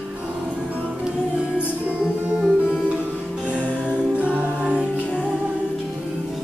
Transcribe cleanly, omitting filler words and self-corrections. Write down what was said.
Always and I can't.